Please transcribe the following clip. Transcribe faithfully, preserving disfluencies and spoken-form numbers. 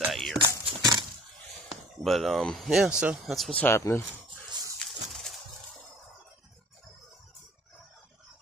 That year. But, um, yeah, so that's what's happening.